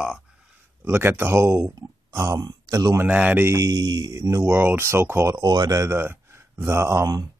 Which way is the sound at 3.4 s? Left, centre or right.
Right.